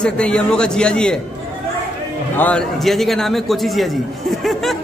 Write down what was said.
सकते हैं ये हम लोग का जिया जी है और जिया जी का नाम है कोची जिया जी।